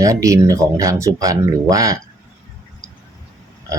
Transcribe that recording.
อดินของทางสุพรรณหรือว่า